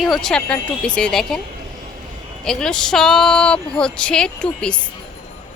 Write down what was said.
হচ্ছে আপনার two piece, দেখেন এগুলো সব হচ্ছে টু পিস।